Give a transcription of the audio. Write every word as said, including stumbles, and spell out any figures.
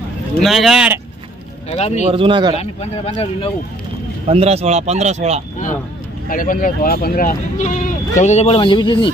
जुनागड वर जुनागड. आम्ही पंधरा पंधरा नको. पंधरा सोळा, पंधरा सोळा. साडे पंधरा, सोळा, पंधरा, चौदाच्या बोल म्हणजे विशेष नाही.